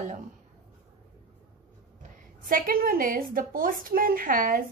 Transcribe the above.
Second one is the postman has